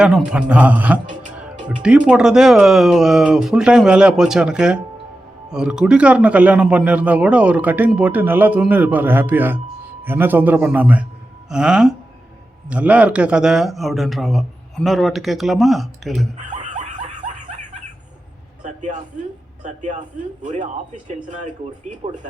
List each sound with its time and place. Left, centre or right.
0.0 s a man's voice: centre
16.4 s snicker: right
18.6 s a sound: right
19.6 s speech: right